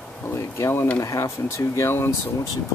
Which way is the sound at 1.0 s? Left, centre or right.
Left.